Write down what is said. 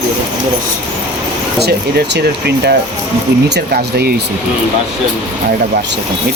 আচ্ছা, এটার চেয়ে এটার প্রিন্টটা নিচের কাজটাই হয়েছে, আর এটা বাসছে।